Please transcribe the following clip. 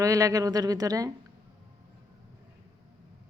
লাগে রোদের ভিতরে।